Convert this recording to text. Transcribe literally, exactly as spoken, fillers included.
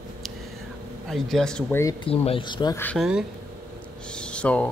I just waiting my instruction. So.